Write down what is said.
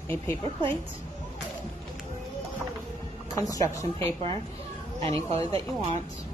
A paper plate, construction paper, any color that you want.